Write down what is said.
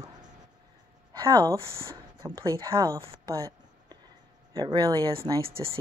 health, complete health, but it really is nice to see.